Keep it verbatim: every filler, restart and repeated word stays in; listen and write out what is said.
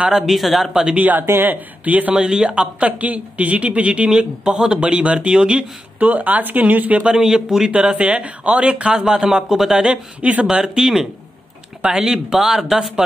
अठारह बीस हजार पद भी आते हैं तो ये समझ लीजिए अब तक की टीजीटी पीजीटी में एक बहुत बड़ी भर्ती होगी। तो आज के न्यूज़पेपर में ये पूरी तरह से है। और एक खास बात हम आपको बता दें, इस भर्ती में पहली बार दस।